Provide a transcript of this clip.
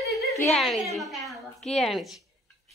କିଏ ଆଣିଛି? କିଏ ଆଣିଛି?